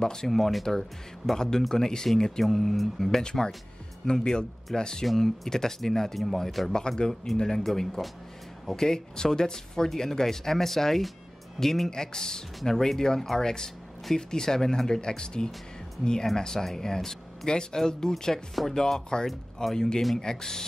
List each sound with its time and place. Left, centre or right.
0.0 s speech: centre
0.3 s speech: centre
3.0 s speech: centre
5.0 s speech: centre